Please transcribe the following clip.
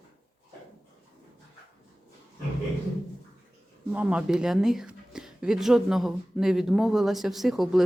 Мама біля них від жодного не відмовилася, всіх облизала.